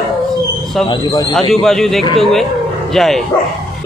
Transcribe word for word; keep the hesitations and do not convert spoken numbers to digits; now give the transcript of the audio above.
सब आजू बाजू देखते हुए जाए।